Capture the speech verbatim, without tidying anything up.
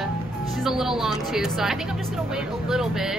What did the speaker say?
She's a little long too, so I think I'm just gonna wait a little bit.